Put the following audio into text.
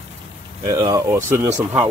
Or sitting in some hot